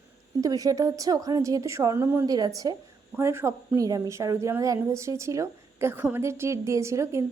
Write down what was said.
কিন্তু বিষয়টা হচ্ছে ওখানে যেহেতু স্বর্ণ মন্দির আছে, ওখানে সব নিরামিষ। আর ওই দিন আমাদের অ্যানিভার্সারি ছিল, কাকু আমাদের ট্রিট দিয়েছিল। কিন্তু।